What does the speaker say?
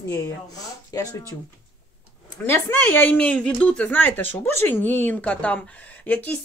Я шучу. М'ясне я имею в виду, це знаєте що, буженінка там, якісь.